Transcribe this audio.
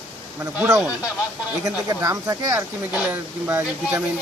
মানে গোডাউন, এখান থেকে ড্রাম থাকে আর কেমিক্যালের কিংবা ভিটামিন।